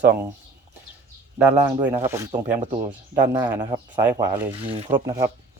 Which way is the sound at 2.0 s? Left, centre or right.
Centre.